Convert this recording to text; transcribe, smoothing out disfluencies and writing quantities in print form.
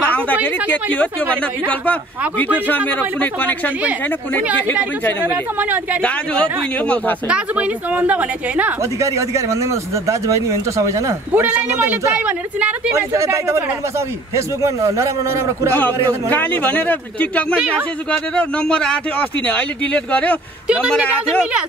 आउँदाखेरि त्यति हो, त्योभन्दा विकल्प विद्युतसँग मेरो कुनै कनेक्सन पनि छैन, कुनै देखेको पनि छैन मैले। दाजु हो बहिनी हो मलाई थाहा छैन। दाजु बहिनी सम्बन्ध भनेको थियो हैन? अधिकारी अधिकारी भन्दैमा दाजु बहिनी हुन्छ सबैजना। बुढोलाई नै मैले दाइ भनेर चिनाएर त्यही मान्छे तपाईँले भन्नुभएको छ अघि फेसबुकमा नराम्रो नराम्रो कुरा गाली भनेर टिकटकमा मेसेज गरेर नम्बर आएको थियो अस्ति नै, अहिले डिलिट गर्यो, नम्बर आएको थियो।